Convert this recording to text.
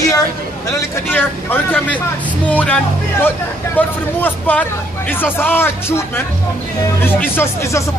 Here and a little there, and we can be smooth and but for the most part, it's just a hard truth, man. It's just a